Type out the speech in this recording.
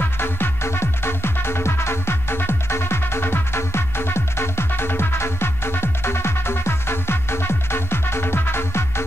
(no speech)